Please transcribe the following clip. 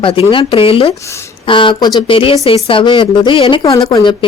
பார்த்தீங்கன்னா ட்ரேலு கொஞ்சம் பெரிய சைஸாகவே இருந்தது. எனக்கு வந்து கொஞ்சம்.